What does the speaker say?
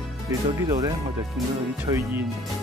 嚟到呢度呢，我就見到有啲炊煙。